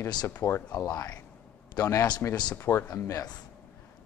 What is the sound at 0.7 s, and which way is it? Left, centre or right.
A man's voice, left.